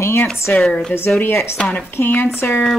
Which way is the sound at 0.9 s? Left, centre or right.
Left.